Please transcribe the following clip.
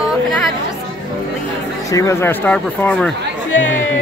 Off and I had to just leave. She was our star performer. Yay.